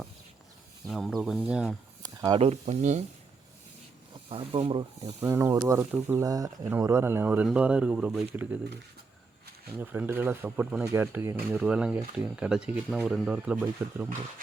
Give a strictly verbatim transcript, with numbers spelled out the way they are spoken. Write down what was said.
நான் ப்ரோ கொஞ்சம் hard work பண்ணி பார்ப்போம் ப்ரோ. எப்படியும் இன்னும் ஒரு வாரத்துக்குள்ளே, இன்னும் ஒரு வாரம் இல்லை, ஒரு ரெண்டு வாரம் இருக்குது ப்ரோ பைக் எடுக்கிறதுக்கு. கொஞ்சம் ஃப்ரெண்டுகளெல்லாம் சப்போர்ட் பண்ண கேட்டிருக்கேன், கொஞ்சம் ரூபாயெல்லாம் கேட்டிருக்கேன். கிடச்சிக்கிட்டுனா ஒரு ரெண்டு வாரத்தில் பைக் எடுத்துருவேன் ப்ரோ.